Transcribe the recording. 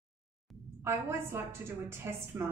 I always like to do a test mark.